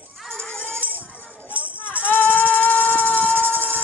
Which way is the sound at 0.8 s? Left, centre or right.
Right.